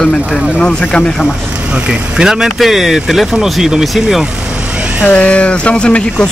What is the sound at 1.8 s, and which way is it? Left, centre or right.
Speech, centre.